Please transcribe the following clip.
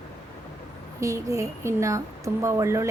ಹೀಗೆ ಇನ್ನು ತುಂಬ ಒಳ್ಳೊಳ್ಳೆ.